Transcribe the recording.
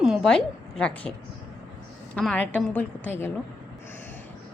Mobile রাখে। আমার আরেকটা মোবাইল কোথায় গেল?